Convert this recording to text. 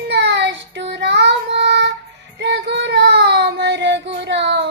ನಿನ್ನಷ್ಟು Rama Raghurama Raghurama.